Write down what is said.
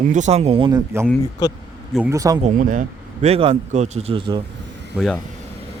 용두산 공원은 용두산 공원에 외관 뭐야.